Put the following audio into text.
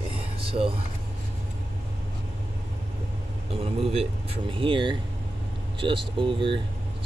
So I'm going to move it from here just over.